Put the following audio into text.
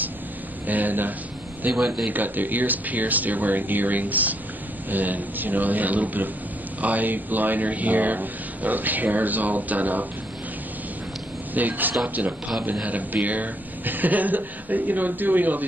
And they went, they got their ears pierced, they're wearing earrings, and, you know, they had a little bit of eyeliner here, hair's all done up. They stopped in a pub and had a beer, you know, doing all these.